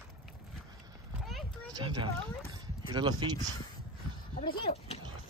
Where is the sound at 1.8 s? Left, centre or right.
Centre.